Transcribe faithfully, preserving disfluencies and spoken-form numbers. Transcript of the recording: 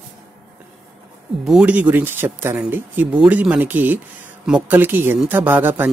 బూడిది గురించి చెప్తానండి. ఈ బూడిది మనకి మొక్కలకి ఎంత బాగా పని